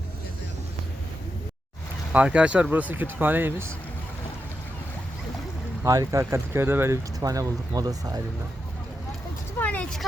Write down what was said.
Arkadaşlar, burası kütüphaneymiş. Harika, Kadıköy'de böyle bir kütüphane bulduk Moda sahilinde. Kütüphaneye.